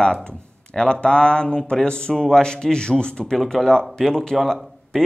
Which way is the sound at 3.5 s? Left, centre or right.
Centre.